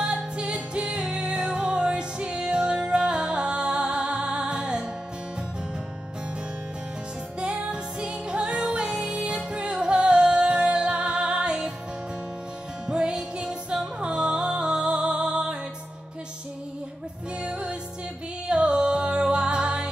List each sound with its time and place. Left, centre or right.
0.0 s music: centre
7.3 s music: centre
12.8 s music: centre
17.4 s music: right